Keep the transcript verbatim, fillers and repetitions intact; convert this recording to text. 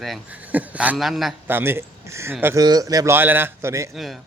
แรง ตามนั้นนะ ตามนี้ เออ ก็คือเรียบร้อยแล้วนะตัวนี้ เออ